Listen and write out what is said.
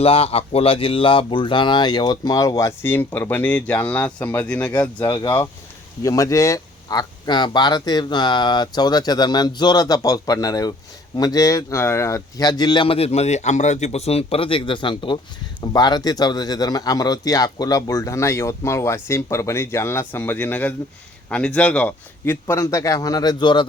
अकोला जिल्हा, बुलढाणा, यवतमाळ, वाशिम, परभणी, जालना, संभाजीनगर, जळगाव म्हणजे 12 ते 14च्या दरम्यान जोराचा पाऊस पडणार आहे. म्हणजे ह्या जिल्ह्यामध्ये, म्हणजे अमरावतीपासून परत एकदा सांगतो, 12 ते 14च्या दरम्यान अमरावती, अकोला, बुलढाणा, यवतमाळ, वाशिम, परभणी, जालना, संभाजीनगर आणि जळगाव इथपर्यंत काय होणार आहे? जोरात.